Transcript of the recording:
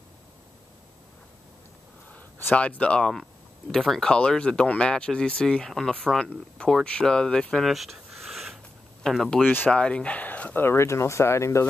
Besides the different colors that don't match, as you see on the front porch they finished, and the blue siding, original siding doesn't.